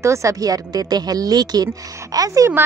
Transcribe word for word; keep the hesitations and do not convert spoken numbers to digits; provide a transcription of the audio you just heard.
तो सभी अर्घ देते हैं, लेकिन ऐसी।